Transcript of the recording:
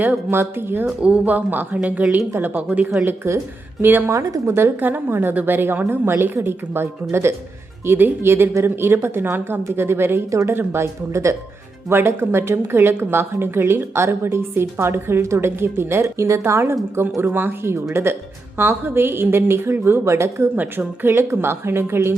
மத்திய, ஊவா மாகாணங்களின் பல பகுதிகளுக்கு மிதமானது முதல் கனமானது வரையான மழை கிடைக்கும் வாய்ப்புள்ளது. இது எதிர்வரும் 24ஆம் தேதி வரை தொடரும் வாய்ப்புள்ளது. வடக்கு மற்றும் கிழக்கு மாகாணங்களில் அறுவடை செயற்பாடுகள் தொடங்கிய பின்னர் இந்த தாழமுக்கம் உருவாகியுள்ளது. ஆகவே இந்த நிகழ்வு வடக்கு மற்றும் கிழக்கு மாகாணங்களின்